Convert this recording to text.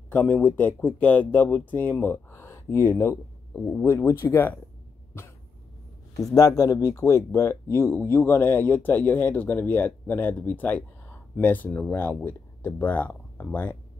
Coming with that quick ass double team, or you know what you got? It's not gonna be quick, bro. You gonna have your handle's gonna have to be tight, messing around with the brow. All right.